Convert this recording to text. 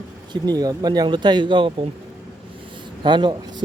คลิปนี้ก็มันยังรถไทยคือเก่าครับผม หาเลาะ